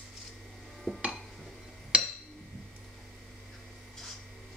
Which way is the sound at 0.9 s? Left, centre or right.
Centre.